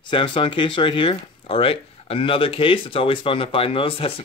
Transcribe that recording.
Samsung case right here. All right, another case. It's always fun to find those. That's